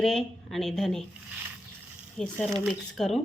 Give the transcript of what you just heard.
आणि धने हे सर्व मिक्स करून.